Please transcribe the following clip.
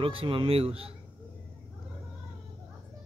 Próxima, amigos.